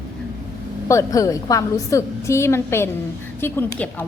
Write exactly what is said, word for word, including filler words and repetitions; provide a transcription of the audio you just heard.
เปิดเผยความรู้สึกที่มันเป็นที่คุณเก็บเอา